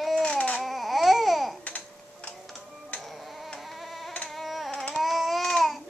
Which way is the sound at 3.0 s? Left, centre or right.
Centre.